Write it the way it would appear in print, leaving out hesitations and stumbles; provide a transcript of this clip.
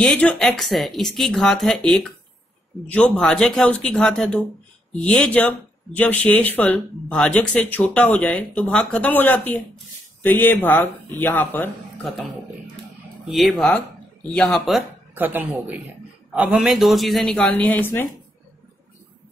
ये जो x है इसकी घात है 1, जो भाजक है उसकी घात है 2। ये जब शेषफल भाजक से छोटा हो जाए तो भाग खत्म हो जाती है, तो ये भाग यहां पर खत्म हो गई, ये भाग यहां पर खत्म हो गई है। अब हमें दो चीजें निकालनी है इसमें।